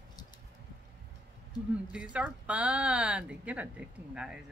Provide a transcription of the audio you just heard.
These are fun. They get addicting, guys.